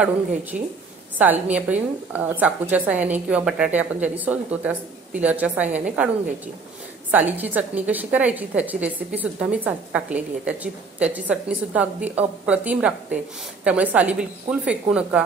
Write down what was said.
काढून घ्यायची. साल मी आपण चाकूच्या साहाय्याने किंवा बटाटे आपण ज्यांनी सोलतो त्या पिलरच्या साहाय्याने काढून घ्यायची. सालीची चटणी कशी करायची त्याची रेसिपी सुद्धा मी टाकलेली आहे. त्याची चटणी सुद्धा अगदी अप्रतिम लागते, त्यामुळे साली बिलकुल फेकू नका.